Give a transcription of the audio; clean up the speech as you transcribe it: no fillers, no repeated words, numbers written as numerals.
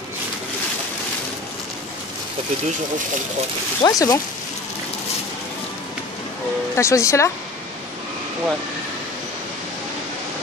Ça fait 2,33 €. Ouais, c'est bon. T'as choisi celle-là? Ouais.